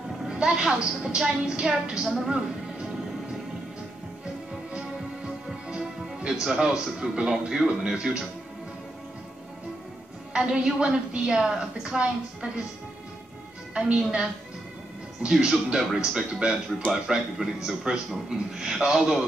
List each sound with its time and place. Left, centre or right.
0.3 s a woman's voice: centre
5.7 s music: centre
6.4 s a woman's voice: centre
10.3 s a woman's voice: centre
13.8 s a woman's voice: centre